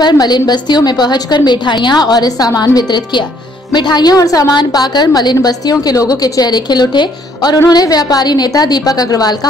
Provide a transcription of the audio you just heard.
पर मलिन बस्तियों में पहुंचकर मिठाइयां और सामान वितरित किया। मिठाइयां और सामान पाकर मलिन बस्तियों के लोगों के चेहरे खिल उठे और उन्होंने व्यापारी नेता दीपक अग्रवाल का।